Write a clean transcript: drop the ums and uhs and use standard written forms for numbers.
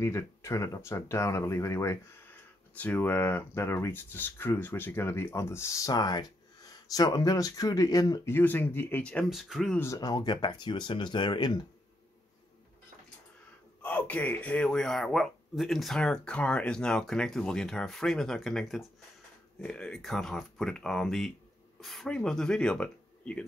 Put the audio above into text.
Need to turn it upside down, I believe, anyway, to better reach the screws, which are going to be on the side. So I'm going to screw it in using the HM screws, and I'll get back to you as soon as they're in. Okay, here we are. Well, the entire car is now connected. Well, the entire frame is now connected. I can't hardly put it on the frame of the video, but you can